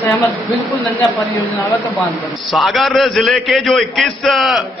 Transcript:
सहमत बिल्कुल नन्ना परियोजना का बांध। सागर जिले के जो 21